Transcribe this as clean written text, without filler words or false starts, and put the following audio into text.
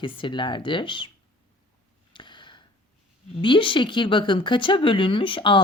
Kesirlerdir. Bir şekil bakın kaça bölünmüş?